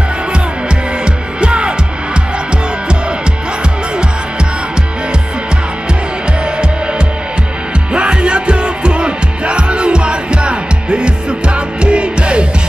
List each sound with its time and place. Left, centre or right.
1.4 s music: right
7.9 s music: right